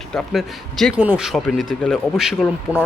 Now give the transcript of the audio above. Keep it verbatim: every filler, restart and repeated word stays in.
আপনি যে কোনো শপে নিতে গেলে অবশ্যই কলম পনেরো।